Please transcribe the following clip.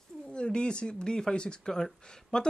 D 5 6 மற்ற.